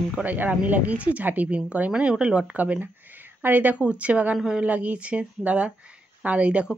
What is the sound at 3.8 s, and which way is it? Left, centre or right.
Speech, right.